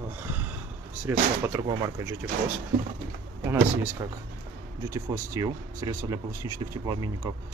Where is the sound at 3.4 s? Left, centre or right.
Centre.